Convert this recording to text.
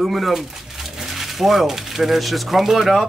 Aluminum foil finish. Just crumble it up.